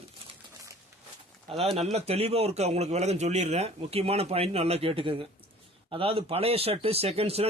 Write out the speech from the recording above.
அதாவது நல்ல தெளிவாக இருக்க உங்களுக்கு விளக்கம் சொல்லிடுறேன். முக்கியமான பாயிண்ட் நல்லா கேட்டுக்கோங்க. அதாவது பழைய ஷர்ட்டு செகண்ட்ஸ்னால்.